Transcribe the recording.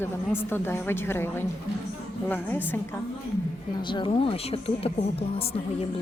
99 гривень. Легесенька на жару. А що тут такого класного є?